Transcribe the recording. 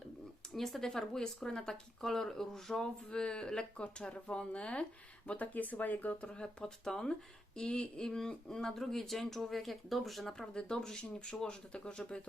Niestety farbuje skórę na taki kolor różowy, lekko czerwony, bo taki jest chyba jego trochę podton. I na drugi dzień człowiek jak dobrze, naprawdę dobrze się nie przyłoży do tego, żeby to